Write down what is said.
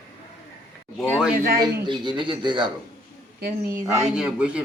বউ নিয়ে যায়নি। এই জিনিসে দেখালো। কেউ নিয়ে যায়নি। আমি নিয়ে বসে।